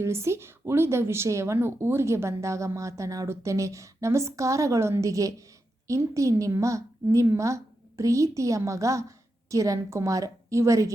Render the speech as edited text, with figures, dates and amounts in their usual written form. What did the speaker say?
ತಿಳಿಸಿ ಉಳಿದ ವಿಷಯವನ್ನು ಊರಿಗೆ ಬಂದಾಗ ಮಾತನಾಡುತ್ತೇನೆ. ನಮಸ್ಕಾರಗಳೊಂದಿಗೆ ಇಂತಿ ನಿಮ್ಮ ಪ್ರೀತಿಯ ಮಗ ಕಿರಣ್ ಕುಮಾರ್. ಇವರಿಗೆ.